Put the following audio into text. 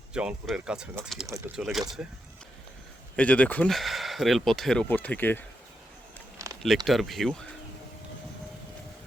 জামালপুরের কাছাকাছি হয়তো চলে গেছে। এই যে দেখুন রেলপথের উপর থেকে লেকটার ভিউ।